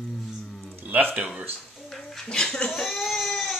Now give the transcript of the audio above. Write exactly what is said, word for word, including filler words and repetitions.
Leftovers.